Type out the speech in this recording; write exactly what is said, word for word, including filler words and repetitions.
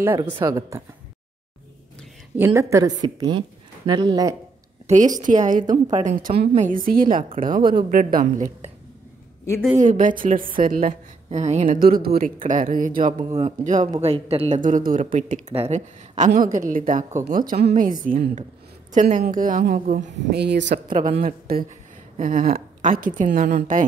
ಎಲ್ಲರಿಗೂ ಸ್ವಾಗತ. ഇന്നത്തെ റെസിപ്പി നല്ല ടേസ്റ്റിയായതും പടം ചുമ്മാ ഈസിയിലാക്കട ഒരു ബ്രെഡ് ഓംലെറ്റ്. ഇത് ബാച്ചിലേഴ്സ് ಎಲ್ಲ ಏನು ದೂರ ದೂರ ಇಕ್ಕಡಾರು, ಜಾಬ್ ಜಾಬ್ಗೆ ಇಟ್ಟೆಲ್ಲ ದೂರ ದೂರ പോയിട്ട് ಇಕ್ಕಡಾರು, ಅಂಗೋಗೆಲ್ಲ ಇದು ಹಾಕೋಗು ಚುಮ್ಮ ಈಸಿ ಉಂಡು. ಚೆಂದಂಗೆ ಅಂಗೋಗು ಈ ಸತ್ರ ಬಂದಿಟ್ಟು ಹಾಕಿ ತಿನ್ನೋಣ.